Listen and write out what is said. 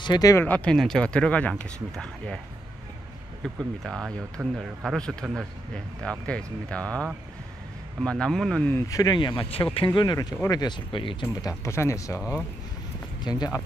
세대별 앞에는 제가 들어가지 않겠습니다. 예. 입구입니다. 요 터널, 가로수 터널, 예, 딱 되어 있습니다. 아마 나무는 수령이 아마 최고 평균으로 좀 오래됐을 거예요. 이게 전부 다 부산에서 굉장히.